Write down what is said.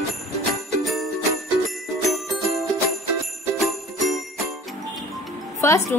First